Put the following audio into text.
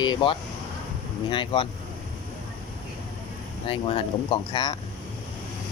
Bosch 12V. Đây, ngoại hình cũng còn khá.